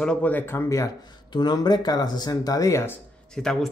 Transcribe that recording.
Solo puedes cambiar tu nombre cada 60 días. Si te ha gustado.